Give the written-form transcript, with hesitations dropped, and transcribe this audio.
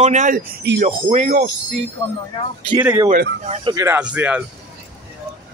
Y los juegos? Sí, cómo no. ¿Quiere que vuelva? Gracias.